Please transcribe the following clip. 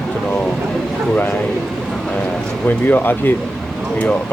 ကျွန်တော်ကိုယ်တိုင်ဝင်ပြီးတော့အဖြစ်ပြီးတော့။